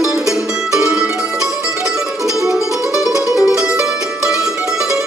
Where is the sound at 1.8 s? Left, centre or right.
Centre.